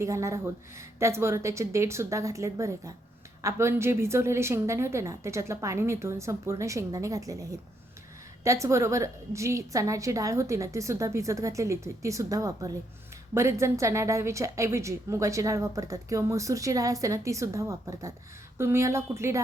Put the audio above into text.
घालणार आहोत. त्याचबरोबर त्याचे देठसुद्धा घातलेत बरे का. आपण जे भिजवलेले शेंगदाणे होते ना त्याच्यातलं पाणी निथळून संपूर्ण शेंगदाणे घातलेले आहेत. त्याचबरोबर जी चणाची डाळ होती ना तीसुद्धा भिजत घातलेली होती, तीसुद्धा वापरली. बरेच जण चणा डाळीच्या ऐवजी मुगाची डाळ वापरतात किंवा मसूरची डाळ असते ना तीसुद्धा वापरतात. तुम्ही याला कुठली डाळ